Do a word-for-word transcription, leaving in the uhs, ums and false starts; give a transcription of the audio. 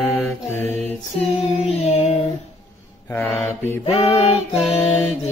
Birthday to you. Happy birthday.